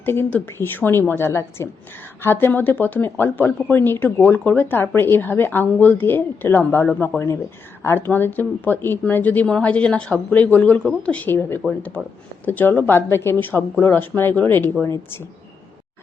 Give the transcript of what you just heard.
কিন্তু ভীষণই মজা লাগছে। হাতের মধ্যে প্রথমে অল্প অল্প করে নিয়ে একটু গোল করবে, তারপরে এভাবে আঙ্গুল দিয়ে একটু লম্বা লম্বা করে নেবে। আর তোমাদের মানে যদি মনে হয় যে না সবগুলোই গোল গোল করবো, তো সেইভাবে করে নিতে পারো। তো চলো বাদ বাকি আমি সবগুলো রসমালাইগুলো রেডি করে নিচ্ছি।